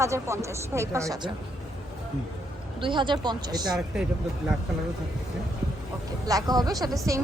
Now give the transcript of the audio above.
1050 ভাই, পাশে আছে। 2050। এটা আরেকটা, এটা ব্ল্যাক কালারও থাকতেছে। ওকে, ব্ল্যাক হবে, সাথে সেম।